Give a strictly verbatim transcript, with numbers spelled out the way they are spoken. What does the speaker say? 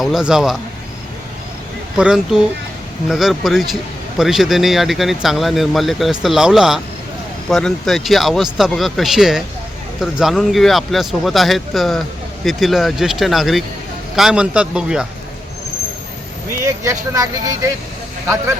लावला जावा, परंतु नगर परिष परिषदेने या ठिकाणी चांगला निर्माल्य कलश तर लावला, परंतु त्याची अवस्था बघा कशी आहे. तर जाणून घेऊया, आपल्यासोबत आहेत अ, येथील ज्येष्ठ नागरिक, काय म्हणतात बघूया. मी एक ज्येष्ठ नागरिक इथे कात्रज.